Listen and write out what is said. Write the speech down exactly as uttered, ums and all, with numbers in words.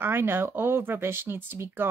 I know all rubbish needs to be gone.